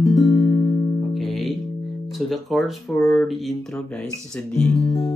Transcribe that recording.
Okay, so the chords for the intro, guys, is a D.